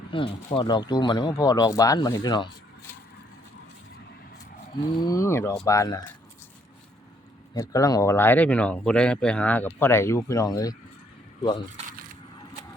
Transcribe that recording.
พ่อดอกตูมมันนี่พ่อดอกบานมันนี่พี่น้อง ดอกบานน่ะ เห็ดกำลังออกหลายได้พี่น้องผู้ใดไปหากับพ่อใดอยู่พี่น้องเอ้ย ช่วง